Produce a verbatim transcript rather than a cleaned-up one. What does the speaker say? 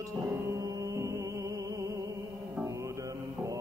Wood and